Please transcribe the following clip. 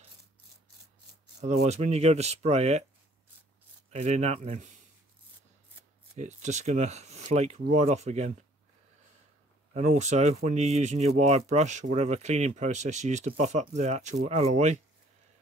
Otherwise, when you go to spray it, it ain't happening. It's just going to flake right off again. And also, when you're using your wire brush or whatever cleaning process you use to buff up the actual alloy,